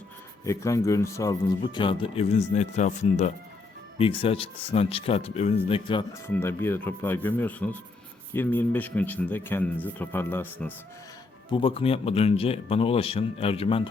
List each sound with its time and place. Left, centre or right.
0.4 s speech: centre
11.5 s speech: left